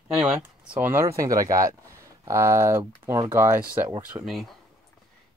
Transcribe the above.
Anyway, so another thing that I got, one of the guys that works with me,